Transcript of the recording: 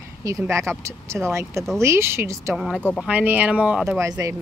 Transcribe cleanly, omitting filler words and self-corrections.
You can back up to the length of the leash. You just don't want to go behind the animal, otherwise they